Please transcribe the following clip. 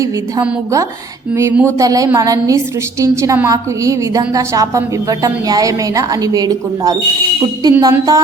విధముగా విముఖులై మనల్ని సృష్టించిన మాకు ఈ విధంగా శాపం ఇవ్వటం న్యాయమేనా అని వేడుకున్నారు. పుట్టిందంతా.